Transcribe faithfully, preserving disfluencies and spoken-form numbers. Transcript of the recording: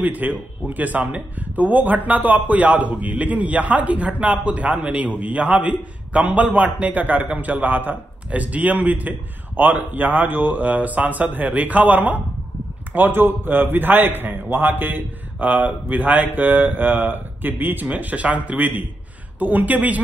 भी थे उनके सामने, तो वो घटना तो आपको याद होगी, लेकिन यहां की घटना आपको ध्यान में नहीं होगी। यहां भी कंबल बांटने का कार्यक्रम चल रहा था, एसडीएम भी थे और यहां जो सांसद है रेखा वर्मा और जो विधायक हैं वहां के विधायक के बीच में शशांक त्रिवेदी, तो उनके बीच।